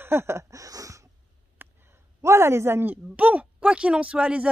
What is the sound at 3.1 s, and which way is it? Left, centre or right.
Speech, right.